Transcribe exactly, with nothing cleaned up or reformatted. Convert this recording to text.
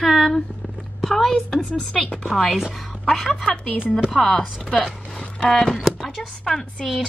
Ham pies and some steak pies. I have had these in the past, but um, I just fancied